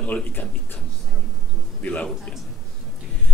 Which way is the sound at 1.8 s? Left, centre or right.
Centre.